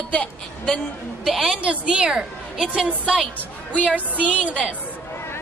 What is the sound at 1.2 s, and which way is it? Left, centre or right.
Speech, centre.